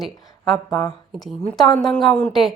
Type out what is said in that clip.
అబ్బా, ఇది ఇంత అందంగా ఉంటే.